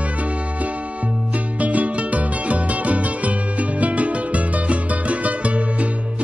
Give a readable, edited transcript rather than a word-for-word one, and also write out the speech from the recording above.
(no speech)